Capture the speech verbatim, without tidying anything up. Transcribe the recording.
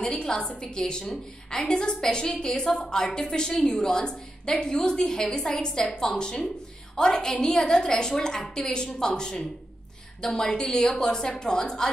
Classification and is a special case of artificial neurons that use the Heaviside step function or any other threshold activation function. The multilayer perceptrons are